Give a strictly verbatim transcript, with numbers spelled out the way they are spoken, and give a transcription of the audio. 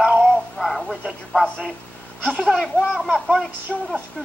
Enfin, où étais-tu passé? Je suis allé voir ma collection de sculptures.